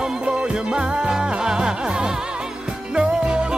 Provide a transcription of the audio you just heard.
Blow your mind. No.